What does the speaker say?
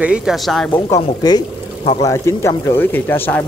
Kg cho size 4 con 1 kg, hoặc là 950 thì cho size.